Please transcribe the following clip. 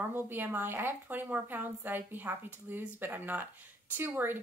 Normal BMI. I have 20 more pounds that I'd be happy to lose, but I'm not too worried.